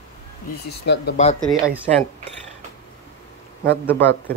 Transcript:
This is not the battery I sent. Not the battery.